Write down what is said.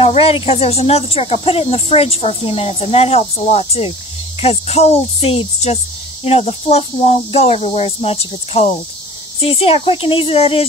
Already, because there's another trick. I put it in the fridge for a few minutes, and that helps a lot too, because cold seeds just, you know, the fluff won't go everywhere as much if it's cold. So you see how quick and easy that is?